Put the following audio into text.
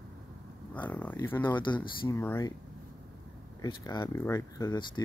I don't know, even though it doesn't seem right, it's gotta be right because that's the